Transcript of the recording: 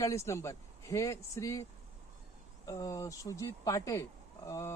40 number हे श्री सुजित पाटे.